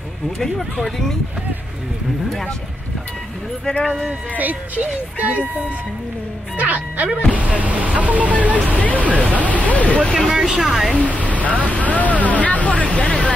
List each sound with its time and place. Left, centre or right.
0.4 s speech: centre
3.6 s speech: centre
4.4 s speech: right
6.5 s speech: right
8.7 s speech: left
10.3 s speech: centre
11.1 s speech: left